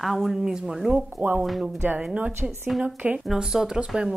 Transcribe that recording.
a un mismo look o a un look ya de noche, sino que nosotros podemos